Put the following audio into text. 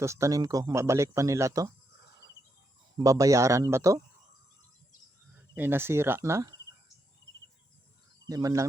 Sa tanim ko, mabalik pa nila to? Babayaran ba to? Eh nasira na. Di man lang.